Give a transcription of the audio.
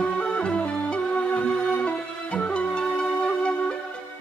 (no speech)